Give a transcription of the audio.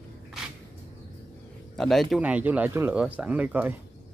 Để chú này chú lại chú lựa sẵn đi coi.